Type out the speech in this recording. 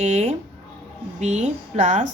A B plus.